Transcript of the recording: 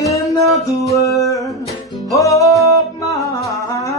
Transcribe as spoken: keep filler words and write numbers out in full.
Of the world, hold my.